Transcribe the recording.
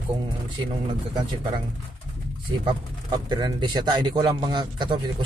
Kung sinong nagka-cancel, parang si Pap Fernandez yata. Hindi ko alam mga katops, hindi ko.